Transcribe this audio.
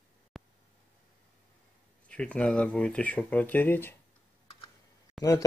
Чуть надо будет еще протереть. Но это